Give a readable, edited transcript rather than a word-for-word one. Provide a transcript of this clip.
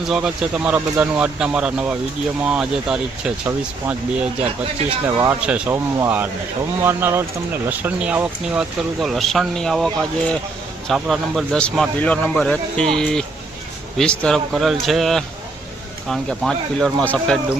સ્વાગત છે તમારા બધાનું આજના મારા નવા વિડીયોમાં. આજે તારીખ છે 26/5/2025ને વાર છે સોમવાર. ને સોમવારના રોજ તમને લસણની આવકની વાત કરું તો લસણની આવક આજે છાપરા નંબર 10માં પિલર નંબર 1થી 20 તરફ કરેલ છે, કારણ કે 5 પિલરમાં સફેદ ડુંગળી.